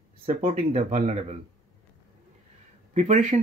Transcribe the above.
Supporting the vulnerable. Preparation.